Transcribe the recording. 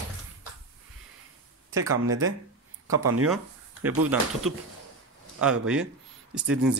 Tek hamlede kapanıyor ve buradan tutup arabayı istediğiniz